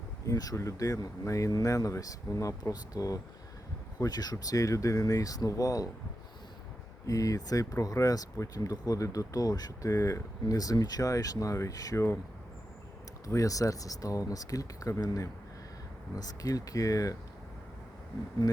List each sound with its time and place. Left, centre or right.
0.3 s speech: left
7.1 s speech: left
9.9 s speech: left
13.2 s speech: left